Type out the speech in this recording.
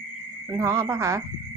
คนท้องเอาปะคะ?